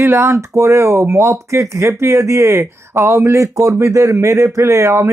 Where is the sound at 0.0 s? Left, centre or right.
Right.